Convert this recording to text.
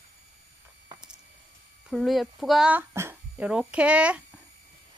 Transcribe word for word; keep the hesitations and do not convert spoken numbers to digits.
블루엘프가 이렇게.